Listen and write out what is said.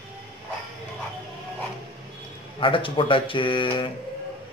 அடைச்சி போட்டாச்சு.